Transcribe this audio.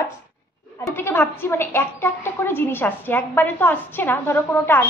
আর থেকে ভাবছি মানে একটা একটা করে জিনিস আসছে, একবারে তো আসছে না। ধরো কোনোটা।